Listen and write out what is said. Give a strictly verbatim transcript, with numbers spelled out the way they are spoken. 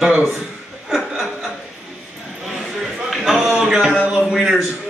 Both. Oh God, I love wieners.